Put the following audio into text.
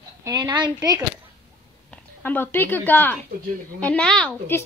And I'm bigger. I'm a bigger guy. And now this.